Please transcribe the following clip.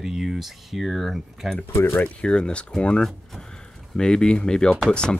To use here and kind of put it right here in this corner. Maybe I'll put some.